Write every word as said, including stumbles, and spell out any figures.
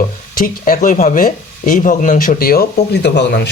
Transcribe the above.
ঠিক একইভাবে এই ভগ্নাংশটিও প্রকৃত ভগ্নাংশ।